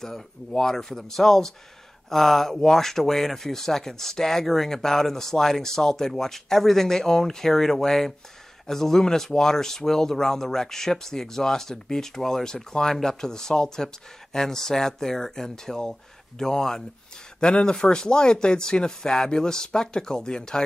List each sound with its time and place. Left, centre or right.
0.0 s speech: centre